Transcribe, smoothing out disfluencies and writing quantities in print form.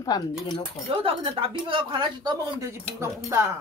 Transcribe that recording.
밥 이래 놓고. 여기다 그냥 다 비벼갖고 하나씩 떠먹으면 되지 붕당붕당.